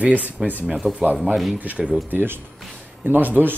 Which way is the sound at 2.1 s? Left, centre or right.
Right.